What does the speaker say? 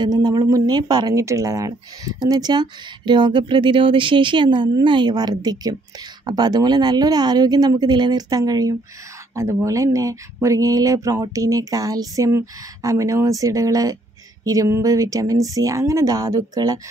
എന്ന് നമ്മൾ മുന്നേ പറഞ്ഞിട്ടുള്ളതാണ്. എന്നുവെച്ചാൽ രോഗപ്രതിരോധ ശേഷി നന്നായി വർദ്ധിക്കും. അപ്പോൾ അതുപോലെ നല്ലൊരു ആരോഗ്യം നമുക്ക് നിലനിർത്താൻ കഴിയും. അതുപോലെ തന്നെ മുരിങ്ങയിൽ protein, calcium, amino ആസിഡുകൾ, ഇരുമ്പ്, വിറ്റമിൻ സി, അങ്ങനെ ധാതുക്കൾ.